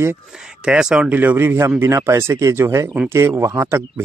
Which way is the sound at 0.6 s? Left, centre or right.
Centre.